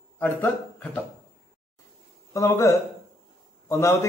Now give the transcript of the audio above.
അടുത്ത ഘട്ടം. അപ്പൊ നമുക്ക് ഒന്നാമത്തെ